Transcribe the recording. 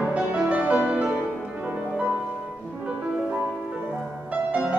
(no speech)